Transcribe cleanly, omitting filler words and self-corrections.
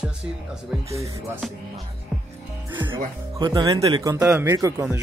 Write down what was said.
Así hace 20 años que lo hacen mal. Pero bueno. Justamente le contaba a Mirko cuando